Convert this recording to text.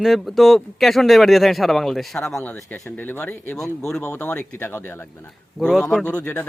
তো cash on delivery দিয়ে থাকেন সারা বাংলাদেশ? সারা বাংলাদেশ cash on delivery, এবং গরু বাবদ আমার একটি টাকাও দেওয়া লাগবে না। গরু আমার গরু যেটা।